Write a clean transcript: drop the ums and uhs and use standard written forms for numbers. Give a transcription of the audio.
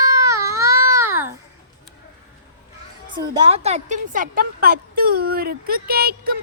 சுதா கத்தும் சத்தம் 10 ஊருக்கு கேட்கும்.